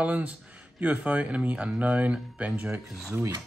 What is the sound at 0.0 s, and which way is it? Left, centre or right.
Speech, right.